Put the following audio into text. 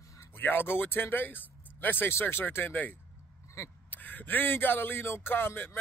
Will y'all go with 10 days? Let's say sir, sir, 10 days. You ain't got to leave no comment, man.